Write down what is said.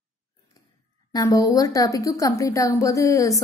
நம்ம ஒவ்வொரு டாப்பிக்கும் கம்ப்ளீட் ஆகும்போது.